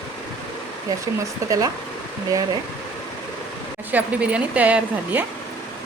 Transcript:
ही अशी मस्त त्याला लेअर आहे. अशी आपली बिर्याणी तयार झाली आहे.